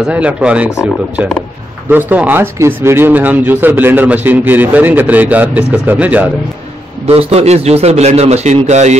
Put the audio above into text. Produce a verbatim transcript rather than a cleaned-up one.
Electronics YouTube channel. दोस्तों, आज की इस वीडियो में हम juicer blender machine की रिपेयरिंग का तरीका डिस्कस करने जा रहे हैं। दोस्तों, इस juicer blender machine का ये।